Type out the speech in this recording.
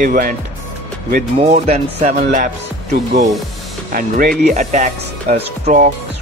Event with more than 7 laps to go and really attacks a stroke.